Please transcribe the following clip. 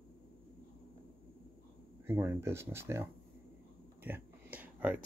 I think we're in business now. Yeah. All right.